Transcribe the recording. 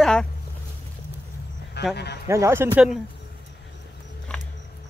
Hả? Nhỏ nhỏ, nhỏ xinh xinh.